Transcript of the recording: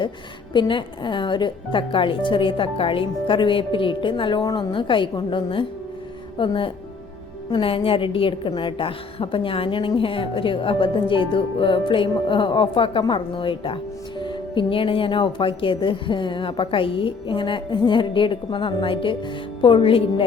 പിന്നെ ഒരു തക്കാളി, ചെറിയ തക്കാളിയും കറിവേപ്പിലയിട്ട് നല്ലോണം ഒന്ന് കൈ കൊണ്ടൊന്ന് ഇങ്ങനെ ഞെരടിയെടുക്കണം കേട്ടോ. അപ്പം ഞാനാണെങ്കിൽ ഒരു അബദ്ധം ചെയ്തു, ഫ്ലെയിം ഓഫാക്കാൻ മറന്നുപോയിട്ടാ. പിന്നെയാണ് ഞാൻ ഓഫാക്കിയത്. അപ്പം കൈ ഇങ്ങനെ ഞെരടിയെടുക്കുമ്പോൾ നന്നായിട്ട് പൊള്ളിയിട്ടുണ്ടായിരുന്നു.